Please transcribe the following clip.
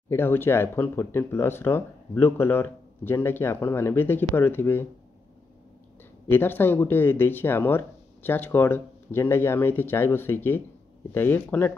ଏଇଟା ହଉଛେ iPhone 14 ପ୍ଲସ୍ର blue colour, ଯେନ୍ଟାକି ଆପଣମାନେ ବି ଦେଖିପାରୁଥିବେ। ଏତାର ସାଙ୍ଗେ ଗୋଟେ ଦେଇଛେ ଆମର୍ ଚାର୍ଜ କର୍ଡ଼, ଯେନ୍ଟାକି ଆମେ ଏଥି ଚାର୍ଜ ବସେଇକି ଏଟାକେ କନେକ୍ଟ।